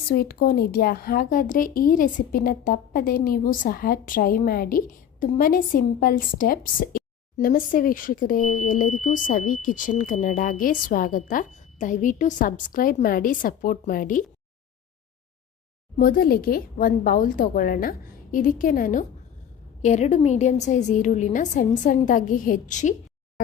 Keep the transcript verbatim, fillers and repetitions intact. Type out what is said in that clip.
Sweet corn ಇದೆಯಾ? ಹಾಗಾದರೆ ಈ ರೆಸಿಪಿನ ತಪ್ಪದೆ ನೀವು ಸಹ ಟ್ರೈ ಮಾಡಿ. ತುಂಬಾ ಸಿಂಪಲ್ ಸ್ಟೆಪ್ಸ್. ನಮಸ್ತೆ ವೀಕ್ಷಕರೇ, ಎಲ್ಲರಿಗೂ ಸವಿ ಕಿಚನ್ ಕನ್ನಡಗೆ ಸ್ವಾಗತ. ದಯವಿಟ್ಟು ಸಬ್ಸ್ಕ್ರೈಬ್ ಮಾಡಿ, ಸಪೋರ್ಟ್ ಮಾಡಿ. ಮೊದಲಿಗೆ ಒಂದು ಬೌಲ್ ತೊಗೊಳ್ಳೋಣ. ಇದಕ್ಕೆ ನಾನು ಎರಡು ಮೀಡಿಯಮ್ ಸೈಜ್ ಈರುಳ್ಳಿನ ಸಣ್ಣ ಸಣ್ಣದಾಗಿ ಹೆಚ್ಚಿ.